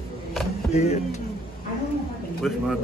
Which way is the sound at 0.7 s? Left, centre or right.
Centre.